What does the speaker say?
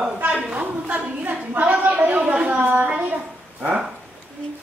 Tao chỉ nghĩ là chỉ Không có mấy được 2 lít đâu. Hả?